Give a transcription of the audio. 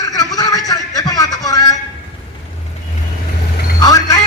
இருக்கிற முதலமைச்சரை எப்ப மாத்த போற? அவர்.